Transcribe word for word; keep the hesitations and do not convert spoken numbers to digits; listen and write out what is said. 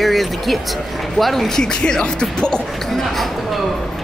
Areas to get. Why do we keep getting off the boat? Not off the boat.